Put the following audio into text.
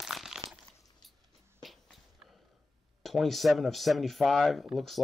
27 of 75. Looks